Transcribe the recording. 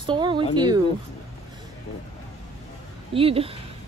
Store with you. You.